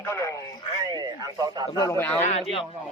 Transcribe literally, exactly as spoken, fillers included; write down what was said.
ตำรวจลงไปเอา